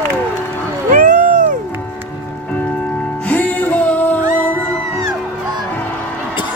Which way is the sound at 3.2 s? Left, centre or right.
Centre.